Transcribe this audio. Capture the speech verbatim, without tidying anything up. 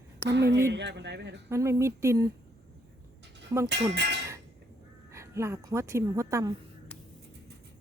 มันไม่มี ย้ายบันไดไปให้ดู มันไม่มีดิน บางต้น หลากหัวทิ่มหัวตำ